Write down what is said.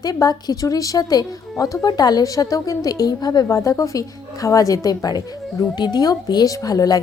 বা খিচুড়ির সাথে অথবা ডালের সাথেও কিন্তু এইভাবে বাঁধাকপি খাওয়া যেতে পারে। রুটি দিয়েও বেশ ভালো লাগে।